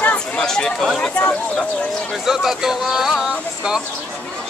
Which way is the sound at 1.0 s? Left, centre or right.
Centre.